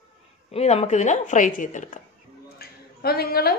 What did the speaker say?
ഇനി നമുക്കിതിനെ ഫ്രൈ ചെയ്തെടുക്കാം. അപ്പോൾ നിങ്ങൾ